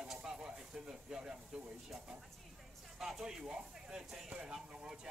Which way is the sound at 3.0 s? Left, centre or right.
Centre.